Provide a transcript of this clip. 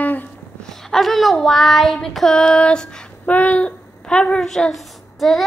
I don't know why, because Pepper just did.